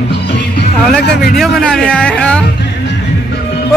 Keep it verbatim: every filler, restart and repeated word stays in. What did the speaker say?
हम लोग तो वीडियो बनाने आए हैं।